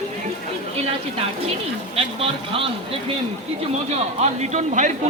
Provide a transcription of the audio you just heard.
এলাচ দারচিনি। একবার খান, দেখেন কি যে মজা। আর লিটন ভাইয়ের।